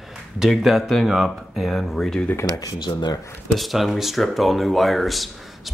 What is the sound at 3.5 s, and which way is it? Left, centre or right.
Speech, centre.